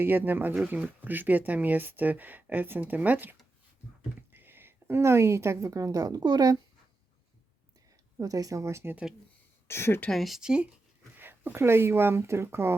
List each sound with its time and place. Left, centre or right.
0.0 s a woman's voice: right
8.2 s speech: right
8.6 s speech: right
9.6 s speech: left
10.1 s speech: centre
10.4 s speech: centre
11.2 s speech: right